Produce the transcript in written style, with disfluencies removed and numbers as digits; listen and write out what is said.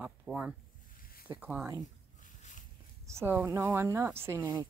Up for him to climb. So, no, I'm not seeing any.